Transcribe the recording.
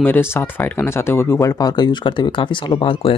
मेरे साथ फाइट करना चाहते हो, वो भी वर्ल्ड पावर का यूज करते हुए। काफी सालों बाद कोई।